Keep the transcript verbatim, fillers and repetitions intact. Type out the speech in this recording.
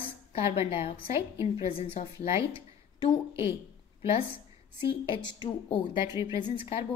Carbon dioxide in presence of light, two A plus C H two O that represents carbon.